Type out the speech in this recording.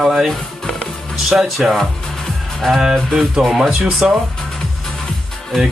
Dalej. Trzecia był to Maciuso.